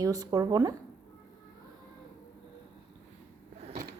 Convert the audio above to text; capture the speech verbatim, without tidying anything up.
Use করব না।